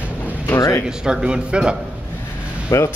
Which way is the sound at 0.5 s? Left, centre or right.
Left.